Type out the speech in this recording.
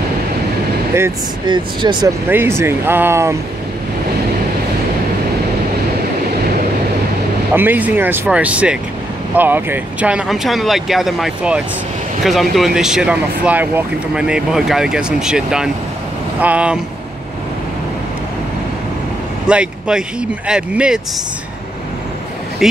It's just amazing. Amazing as far as sick. Oh, okay. I'm trying to gather my thoughts because I'm doing this shit on the fly, walking through my neighborhood, got to get some shit done. But he admits, he